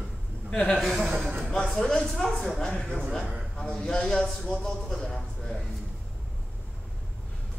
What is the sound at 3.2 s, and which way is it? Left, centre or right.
Speech, centre.